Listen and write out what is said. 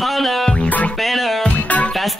Harder, better, faster.